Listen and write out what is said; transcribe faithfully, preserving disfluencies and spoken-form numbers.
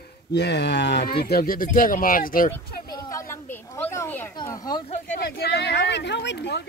Yeah, Tito, get the tickle monster. Picture, be. Ikaw lang, be. Hold here. Hold, hold ka na, Jello. Hawid, hawid.